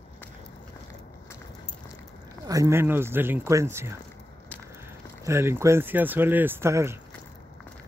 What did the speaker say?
Hay menos delincuencia. La delincuencia suele estar.